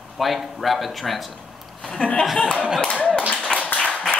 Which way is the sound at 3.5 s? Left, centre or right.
Left.